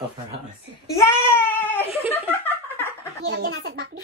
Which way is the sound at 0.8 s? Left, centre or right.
Centre.